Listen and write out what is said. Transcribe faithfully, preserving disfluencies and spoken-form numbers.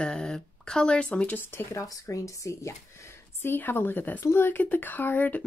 The colors. Let me just take it off screen to see. Yeah. See, have a look at this. Look at the card.